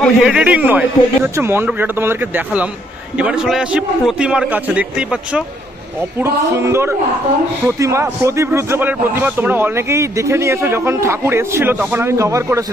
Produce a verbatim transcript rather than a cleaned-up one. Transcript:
Editing নয়। এই হচ্ছে মণ্ডপ যেটা তোমাদেরকে দেখালাম। এবারে চলে আসি প্রতিমার কাছে। দেখতেই পাচ্ছ অপরূপ সুন্দর প্রতিমা, প্রদীপ রুদ্রপালের প্রতিমা। তোমরা অনেকেই দেখে নিয়েছো, যখন ঠাকুর এসেছিল তখন আমি কভার করেছিলাম।